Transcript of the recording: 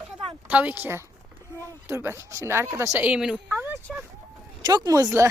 Tabii ki. Dur bak. Şimdi arkadaşlar Eymen'i Ama çok Çok mu hızlı?